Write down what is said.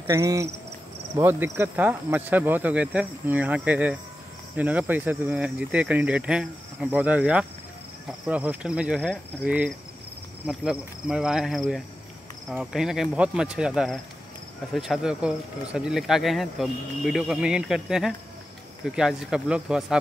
कहीं बहुत दिक्कत था, मच्छर बहुत हो गए थे। यहाँ के जो नगर परिषद में जीते कैंडिडेट हैं बौद्धा भैया, पूरा हॉस्टल में जो है अभी मतलब मरवाए हैं हुए, और कहीं ना कहीं बहुत मच्छर ज़्यादा है। और सभी छात्रों को तो सब्जी लेके आ गए हैं। तो वीडियो को हम एंड करते हैं क्योंकि आज का ब्लॉग थोड़ा सा।